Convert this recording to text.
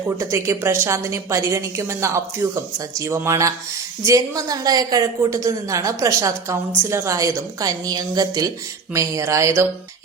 കഴക്കൂട്ടത്തേക്ക് പ്രശാന്തിനെ പരിഗണിക്കുമെന്ന അഭ്യൂഹം സജീവമാണ്. ജന്മനാടായ കഴക്കൂട്ടത്ത് നിന്നാണ് പ്രശാന്ത് കൗൺസിലറായതും കന്നിയങ്കത്തിൽ മേയറായതും.